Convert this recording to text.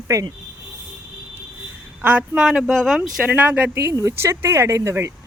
பெண். ஆத்மானுபவம் சரணாகதியின் உச்சத்தை அடைந்தவள்.